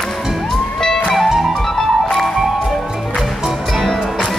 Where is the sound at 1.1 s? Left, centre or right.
Centre.